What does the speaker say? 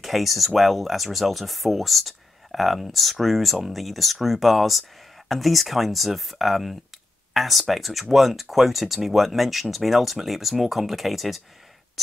Case as well as a result of forced screws on the screw bars, and these kinds of aspects which weren't quoted to me, weren't mentioned to me, and ultimately it was more complicated.